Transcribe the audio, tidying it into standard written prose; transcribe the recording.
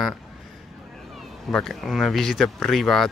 Una visita privata.